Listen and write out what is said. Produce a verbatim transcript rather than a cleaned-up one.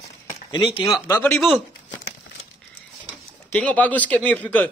Ini tengok berapa ribu? Tengok bagus sikit punya figure.